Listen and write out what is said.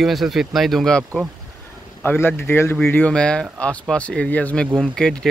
मैं सिर्फ इतना ही दूंगा आपको। अगला डिटेल्ड वीडियो मैं आसपास एरियाज़ में घूम के डिटेल।